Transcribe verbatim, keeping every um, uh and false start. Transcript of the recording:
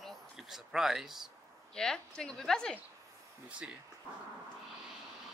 You'll be surprised. Yeah? Do you think it'll be busy? We'll see.